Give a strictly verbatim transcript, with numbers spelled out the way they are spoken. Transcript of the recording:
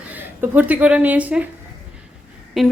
তো ভর্তি করে নিয়ে এসে।